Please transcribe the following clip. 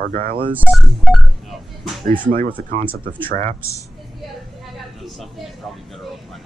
Argyle is? No. Are you familiar with the concept of traps? That's something you probably better off find.